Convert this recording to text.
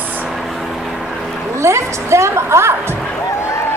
Lift them up.